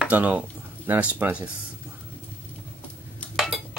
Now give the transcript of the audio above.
鳴らしっぱなしです。